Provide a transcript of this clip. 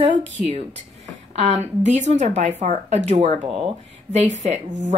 So cute. These ones are by far adorable. They fit